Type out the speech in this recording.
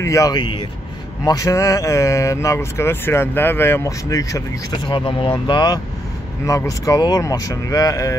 Yağ yeyir. Maşını naqruskada sürəndə və ya maşında yükdə çox adam olanda naqruskalı olur maşın və.